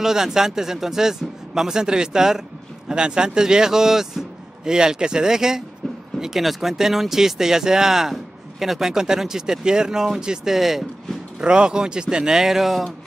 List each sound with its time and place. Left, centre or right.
0.0 s speech: centre
11.4 s speech: centre